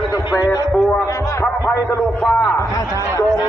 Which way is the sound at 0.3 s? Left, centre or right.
Left.